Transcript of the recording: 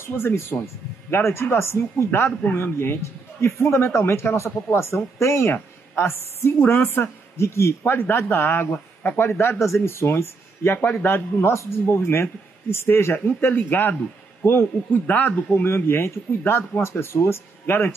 Suas emissões, garantindo assim o cuidado com o meio ambiente e, fundamentalmente, que a nossa população tenha a segurança de que a qualidade da água, a qualidade das emissões e a qualidade do nosso desenvolvimento esteja interligado com o cuidado com o meio ambiente, o cuidado com as pessoas, garantindo.